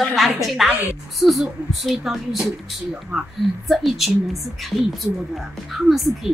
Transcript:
哪里去哪里。45岁到65岁的话，这一群人是可以做的，他们是可以。